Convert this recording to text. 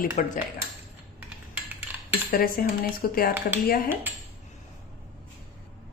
लिपट जाएगा। इस तरह से हमने इसको तैयार कर लिया है।